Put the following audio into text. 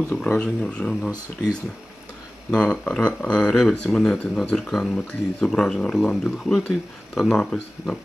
Зображення вже у нас різне. На реверсі монети на дзеркальному тлі зображено орлан білохвостий та напис.